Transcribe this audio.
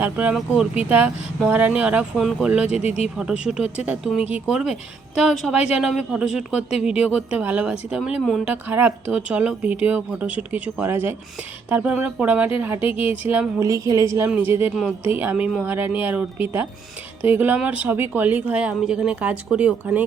তারপর আমাকে অর্পিতা, মহারানী ওরা ফোন করলো যে দিদি ফটোশ্যুট হচ্ছে, তা তুমি কি করবে? তো সবাই যেন আমি ফটোশ্যুট করতে, ভিডিও করতে ভালোবাসি। তো আমি বলি মনটা খারাপ, তো চলো ভিডিও ফটোশ্যুট কিছু করা যায়। তারপর আমরা পোড়ামাটির হাটে গিয়েছিলাম, হোলি খেলেছিলাম নিজেদের মধ্যেই, আমি, মহারানী আর অর্পিতা। তো এগুলো আমার সবই কলিগ হয়, আমি যেখানে কাজ করি ওখানেই।